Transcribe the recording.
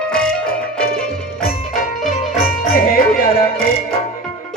હે વીરા રામદેવ.